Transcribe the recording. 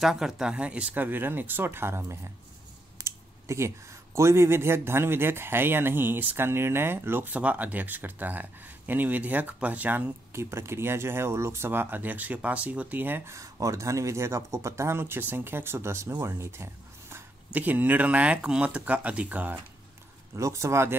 करता है, इसका विवरण 118 में है। देखिए, कोई भी विधेयक धन विधेयक है या नहीं, इसका निर्णय लोकसभा अध्यक्ष करता है। यानी विधेयक पहचान की प्रक्रिया जो है वो लोकसभा अध्यक्ष के पास ही होती है और धन विधेयक आपको पता है अनुच्छेद संख्या 110 में वर्णित है। देखिए, निर्णायक मत का अधिकार लोकसभा अध्यक्ष।